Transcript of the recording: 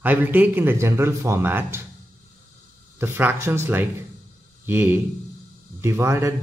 I will take in the general format the fractions like A divided